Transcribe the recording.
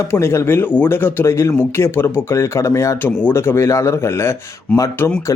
நிகழ்வில் ஊடகத்துறையில் முக்கிய பொறுப்புகளில் கடமையாற்றும் ஊடகவியலாளர்கள் மற்றும்.